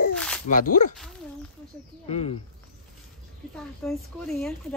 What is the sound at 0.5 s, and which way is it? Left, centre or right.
Speech, left.